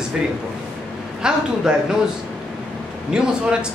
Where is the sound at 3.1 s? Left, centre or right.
Centre.